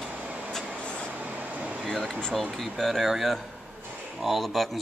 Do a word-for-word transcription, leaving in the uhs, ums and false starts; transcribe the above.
Here, the control keypad area, all the buttons.